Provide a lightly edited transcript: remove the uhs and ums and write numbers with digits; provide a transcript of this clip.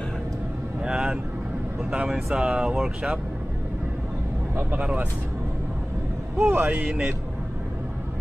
Ayan, punta kami sa workshop. Papakaruas. Ay init.